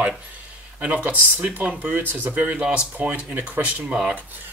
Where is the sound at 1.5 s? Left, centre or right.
Right.